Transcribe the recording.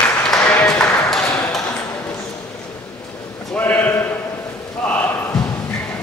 12-5.